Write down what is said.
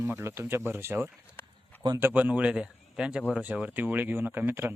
म्हटलं तुमच्या भरोश्यावर कोणतं पण उळे द्या, त्यांच्या भरोश्यावरती उळे घेऊ नका मित्रांनो.